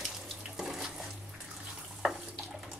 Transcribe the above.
(no speech)